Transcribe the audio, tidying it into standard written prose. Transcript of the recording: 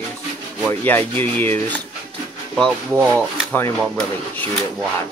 Well, yeah, you use. But Tony won't really shoot it. We'll have